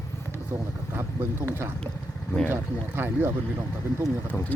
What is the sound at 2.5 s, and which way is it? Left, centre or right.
Speech, right.